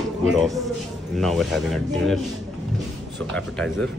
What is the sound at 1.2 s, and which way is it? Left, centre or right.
A man's voice, centre.